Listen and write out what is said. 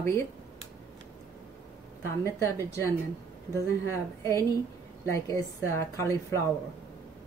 طعمتها بتجنن. Doesn't have any like it's cauliflower.